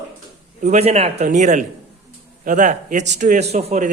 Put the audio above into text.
ವಿಭಜನೆ ಆಗ್ತವೆ ನೀರಲ್ಲಿ, ಹೌದಾ? H2SO4 ಇದೆ.